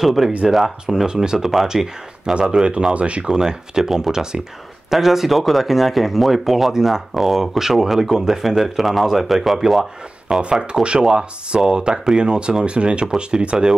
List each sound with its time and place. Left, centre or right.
0.0 s speech: centre
1.0 s speech: centre
1.4 s speech: centre
2.9 s speech: right
3.3 s speech: centre
9.8 s speech: centre
10.5 s speech: right
13.0 s speech: centre